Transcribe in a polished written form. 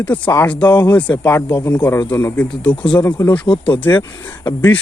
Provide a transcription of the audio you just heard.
চাষ দেওয়া হয়েছে পাট বপন করার জন্য, কিন্তু দুঃখজনক হলেও সত্য যে 20